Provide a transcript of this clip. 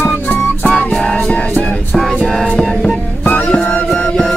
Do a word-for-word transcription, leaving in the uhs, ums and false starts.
Ay, ay, ay, ay, ay, ay, ay, ay, ay, ay.